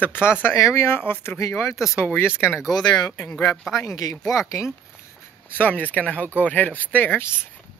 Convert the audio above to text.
The plaza area of Trujillo Alto, so we're just gonna go there and grab by and keep walking. So I'm just gonna go ahead upstairs.